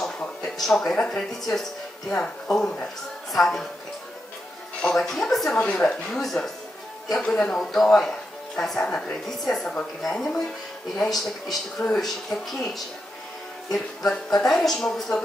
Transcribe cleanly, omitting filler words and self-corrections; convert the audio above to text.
Šoka, yra tradicijos tie owners, savininkai. O vat jie pasirodo yra users, tie, kurie naudoja tą seną tradiciją savo gyvenimui ir ją iš tikrųjų šiek tiek keičia. Ir vat padarė žmogus labai.